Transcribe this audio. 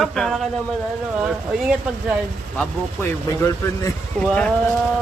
Para ka naman ano ah. O, ingat pag-drive. Pabo ko eh, may girlfriend eh. Wow!